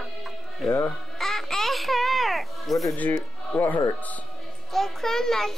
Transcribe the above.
Yeah? It hurt. What hurts? The cream.